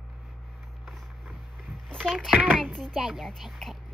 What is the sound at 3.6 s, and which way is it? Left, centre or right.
Speech, centre.